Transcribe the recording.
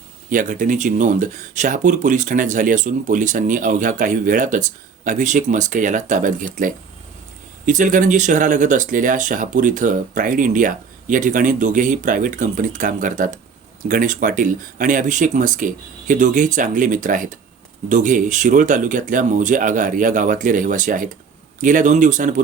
या घटनेची नोंद शहापूर पोलीस ठाण्यात झाली असून पोलिसांनी अवघ्या काही वेळातच अभिषेक मस्के याला ताब्यात घेतलंय. इचलकरंजी शहरालगत असलेल्या शहापूर इथं प्राईड इंडिया या ठिकाणी दोघेही प्रायव्हेट कंपनीत काम करतात. गणेश पाटील आणि अभिषेक मस्के हे दोघेही चांगले मित्र आहेत. दोघे शिरोळ तालुक्यातल्या मौजे आगार या गावातले रहिवासी आहेत. गेल्या 2 दिवसांपूर्वी.